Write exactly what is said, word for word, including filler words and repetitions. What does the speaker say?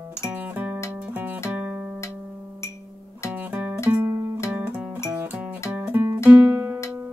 (no speech)